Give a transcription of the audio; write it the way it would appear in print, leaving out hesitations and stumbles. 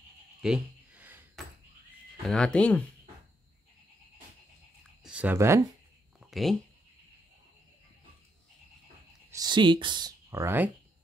Okay. Ang ating 7. Okay. 6. Alright.